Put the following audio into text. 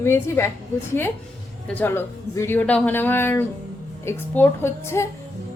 ঘুমিয়েছি ব্যাগ গুছিয়ে। তো চলো, ভিডিওটা ওখানে আমার এক্সপোর্ট হচ্ছে।